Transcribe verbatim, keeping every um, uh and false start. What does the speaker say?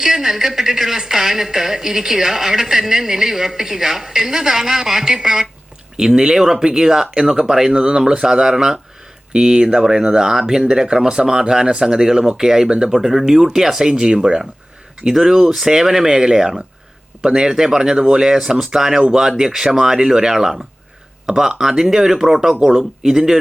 നൽകപ്പെട്ടിട്ടുള്ള സ്ഥാനത്ത് ഇരിക്കുക, അവിടെ തന്നെ നിലയുറപ്പിക്കുക എന്നതാണ് പാർട്ടി പ്രവർത്തന ഈ നിലയുറപ്പിക്കുക എന്നൊക്കെ പറയുന്നത് നമ്മൾ സാധാരണ ഈ എന്താ പറയുന്നത് ആഭ്യന്തര ക്രമസമാധാന സംഗതികളുമൊക്കെയായി ബന്ധപ്പെട്ടൊരു ഡ്യൂട്ടി അസൈൻ ചെയ്യുമ്പോഴാണ്. ഇതൊരു സേവന മേഖലയാണ്. ഇപ്പം നേരത്തെ പറഞ്ഞതുപോലെ സംസ്ഥാന ഉപാധ്യക്ഷന്മാരിൽ ഒരാളാണ്. അപ്പോൾ അതിന്റെ ഒരു പ്രോട്ടോക്കോളും ഇതിന്റെ.